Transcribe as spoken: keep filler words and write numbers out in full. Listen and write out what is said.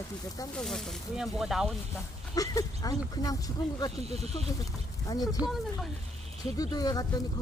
진짜 딴 거 같던. 왜냐면 뭐가 나오니까. 아니 그냥 죽은 것 같은데도 속에서 아니 제, 제주도에 갔더니.